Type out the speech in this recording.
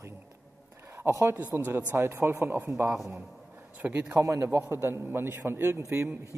Auch heute ist unsere Zeit voll von Offenbarungen. Es vergeht kaum eine Woche, dann man nicht von irgendwem